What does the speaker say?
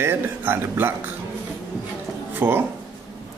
Red and black for.